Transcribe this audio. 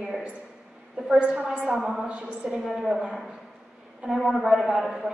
Years. The first time I saw Mama, she was sitting under a lamp, and I want to write about it for